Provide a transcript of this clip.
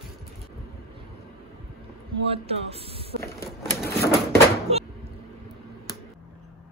What the f?